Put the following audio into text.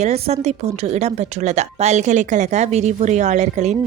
சந்திப்பொன்று இடம்பெற்றுள்ளது. பல்கலைக்கழக விரிவுரையாளர்களின்